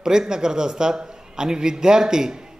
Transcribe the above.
प्रयत्न करत असतात आणि विद्यार्थी.